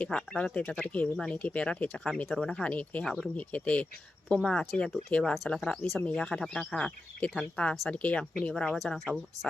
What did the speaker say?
girisikharataṭe cantalikkhe vimāne, dīpe raṭṭhe ca gāme taruvanagahane gehavatthumhi khette, bhummā cāyantu devā jalathalavisame yakkhagandhabbanāgā, tiṭṭhantā santike yaṃ munivaravacanaṃ